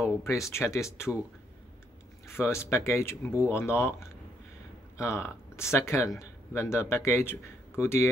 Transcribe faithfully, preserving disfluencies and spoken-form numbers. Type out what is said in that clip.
Please check these two. First, baggage move or not. Uh, second, when the baggage go the.